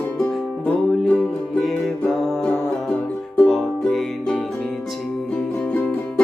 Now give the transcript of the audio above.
বলে এবার পথে নেমেছি।